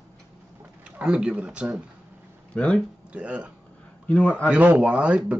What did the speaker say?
I'm gonna give it a 10. Really? Yeah. You know what? You know why?